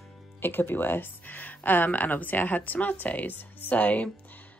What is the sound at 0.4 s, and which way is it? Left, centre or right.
Speech, left.